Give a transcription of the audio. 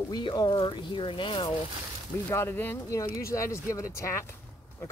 We are here now. We got it in. You know, usually I just give it a tap.